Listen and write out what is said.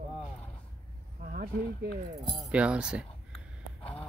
हाँ ठीक है, प्यार से।